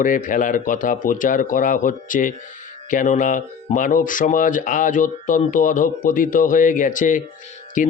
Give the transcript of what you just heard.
করে ফেলার কথা প্রচার করা হচ্ছে। কেননা মানব সমাজ আজ অত্যন্ত অধঃপতিত হয়ে গেছে।